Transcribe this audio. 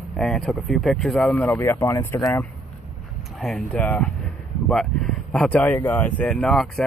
And took a few pictures of them that'll be up on Instagram. And but I'll tell you guys, it knocks